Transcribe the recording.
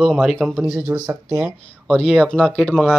हमारी कंपनी से जुड़ सकते हैं और ये अपना किट मंगा।